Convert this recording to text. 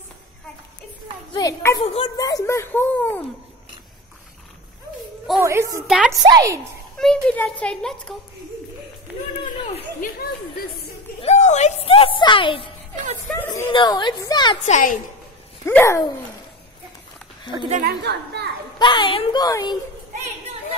Wait, I forgot where's my home. Oh, it's that side. Maybe that side. Let's go. No, no, no. You have this. No, it's this side. No, it's that side. No, it's that side. No. Okay, then I'm going. Bye. Bye, I'm going. Hey, no, no.